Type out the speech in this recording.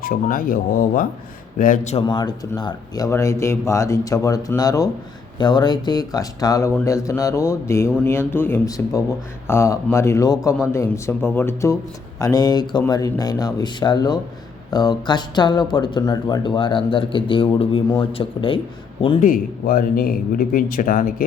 పక్షమున యెహోవా వ్యాజ్యమాడుతున్నాడు. ఎవరైతే బాధించబడుతున్నారో, ఎవరైతే కష్టాల గుండా వెళ్తున్నారో, దేవుని యందు మరి లోకమందు హింసింపబడుతూ అనేక మరి నైనా విషయాల్లో కష్టాల్లో పడుతున్నటువంటి వారందరికీ దేవుడు విమోచకుడై ఉండి వారిని విడిపించడానికి.